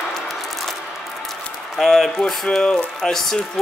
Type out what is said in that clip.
I still.